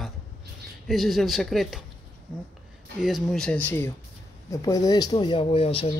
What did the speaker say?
Ese es el secreto, ¿no? Y es muy sencillo. Después de esto ya voy a hacer.